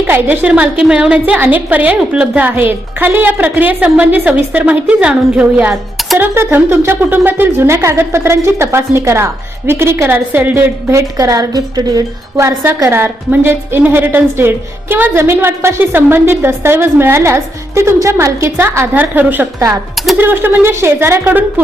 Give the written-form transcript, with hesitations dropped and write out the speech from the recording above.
कायदेशीर मालकी मिळवण्याचे अनेक पर्याय उपलब्ध आहेत. खाली या प्रक्रियेसंबंधी सविस्तर माहिती जाणून घेऊयात. सर्वप्रथम तुमच्या कुटुंबातील जुन्या कागदपत्रांची तपासणी करा. विक्री करार, सेल डीड, भेट करार, गिफ्ट did, वारसा करार म्हणजेच इनहेरिटन्स did किंवा जमीन वाटपाशी संबंधित दस्तऐवज मिळाल्यास ते तुमच्या मालकीचा आधार ठरू शकतात. दुसरी गोष्ट म्हणजे शेजाऱ्याकडून.